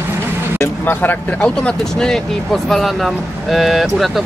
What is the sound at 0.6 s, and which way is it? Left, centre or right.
Speech, left.